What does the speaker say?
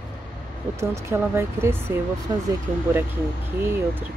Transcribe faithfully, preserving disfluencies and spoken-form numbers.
O tanto que ela vai crescer. Eu vou fazer aqui um buraquinho aqui, outro.